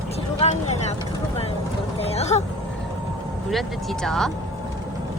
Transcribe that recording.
뒤로 가는 게 아니라 앞으로 가는 건데요. 우리한테 뒤져.